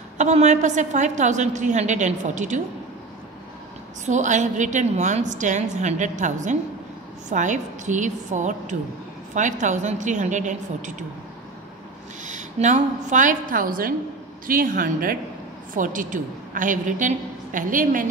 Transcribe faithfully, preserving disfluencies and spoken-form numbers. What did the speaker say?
अब हमारे पास है five thousand three hundred and forty two. So I have written ones, tens, hundred, thousand, five three four two, five thousand three hundred and forty two. Now five thousand three hundred forty two I have written, पहले मैंने।